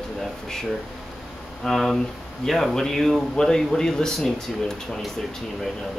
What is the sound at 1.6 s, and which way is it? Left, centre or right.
Speech, centre.